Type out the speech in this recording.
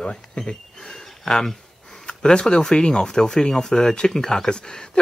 the way. But that's what they were feeding off. They were feeding off the chicken carcass.